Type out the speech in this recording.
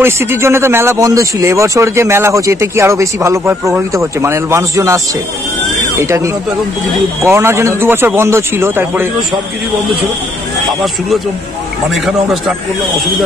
পরিস্থিতির জন্য তো মেলা বন্ধ ছিল, এবছর যে মেলা হচ্ছে এটা কি আরো বেশি ভালোভাবে প্রভাবিত হচ্ছে, মানে মানুষজন আসছে এটা নিয়ে? করোনার জন্য 2 বছর বন্ধ ছিল, তারপরে সব কিছু বন্ধ ছিল, আবার শুরু হয়েছে, মানে এখানেও আমরা স্টার্ট করলাম, অসুবিধা।